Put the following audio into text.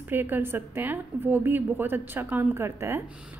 Spray कर सकते हैं, वो भी बहुत अच्छा काम करता है।